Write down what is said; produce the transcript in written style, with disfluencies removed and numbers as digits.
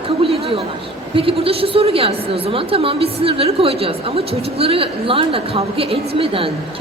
Kabul ediyorlar. Peki burada şu soru gelsin o zaman. Tamam, biz sınırları koyacağız ama çocuklarla kavga etmeden.